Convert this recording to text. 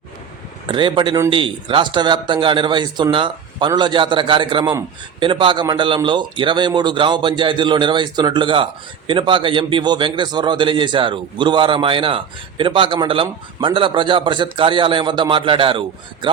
రేపటి నుండి రాష్ట్ర వ్యాప్తంగా నిర్వహిస్తున్న పనుల జాతర కార్యక్రమం పినపాక మండలంలో 23 గ్రామ పంచాయతీల్లో నిర్వహిస్తున్నట్లుగా పినపాక ఎంపీఓ వెంకటేశ్వరరావు తెలియజేశారు. గురువారం ఆయన పినపాక మండలం మండల ప్రజా పరిషత్ కార్యాలయం వద్ద మాట్లాడారు.